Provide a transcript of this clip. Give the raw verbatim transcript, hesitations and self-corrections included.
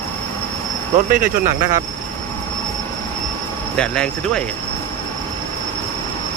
รถไม่เคยชนหนักนะครับ แดดแรงซะด้วย